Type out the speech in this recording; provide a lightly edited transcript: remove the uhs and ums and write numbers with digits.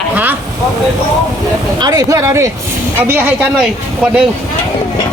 ฮะ เอาดิเพื่อนเอาดิ เอาเบียร์ให้ฉันหน่อยขวดหนึ่ง